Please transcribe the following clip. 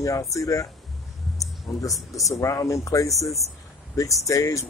Y'all see that? And just the surrounding places, big stage.